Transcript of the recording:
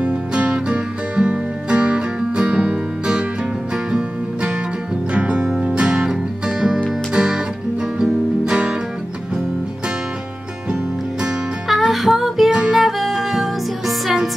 I hope you never lose your sense.